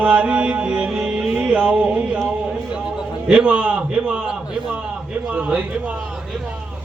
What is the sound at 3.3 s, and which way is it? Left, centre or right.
Chant, centre.